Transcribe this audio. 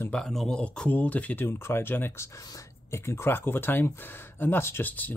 and back to normal, or cooled if you're doing cryogenics, it can crack over time. And that's just, you